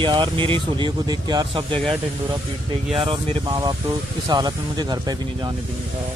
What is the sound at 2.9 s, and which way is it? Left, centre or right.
Speech, centre.